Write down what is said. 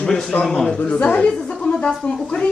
Вирішення немає. Взагалі за законодавством України.